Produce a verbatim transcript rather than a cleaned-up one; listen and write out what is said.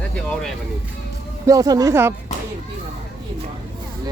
แล้วจะออกได้ปะนี่ เดี๋ยวทางนี้ครับ